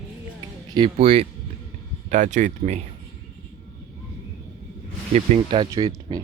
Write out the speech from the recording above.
Keep with touch with me, keeping touch with me.